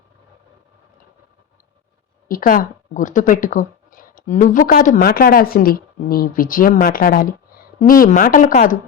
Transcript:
ఇక గుర్తుపెట్టుకో, నువ్వు కాదు మాట్లాడాల్సింది, నీ విజయం మాట్లాడాలి, నీ మాటలు కాదు.